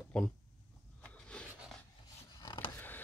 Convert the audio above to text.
One.